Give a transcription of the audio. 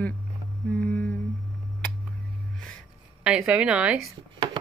And it's very nice.